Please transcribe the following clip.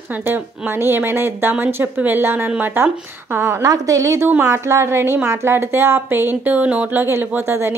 అంటే మనీ ఏమైనా ఇద్దామని చెప్పి వెళ్ళాను అనమాట. నాకు తెలీదు మాట్లాడరని, మాట్లాడితే ఆ పెయింట్ నోట్లోకి వెళ్ళిపోతుందని.